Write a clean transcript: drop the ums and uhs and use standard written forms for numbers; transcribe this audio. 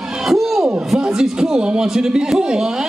Cool. Fozzie's cool. I want you to be cool, all right?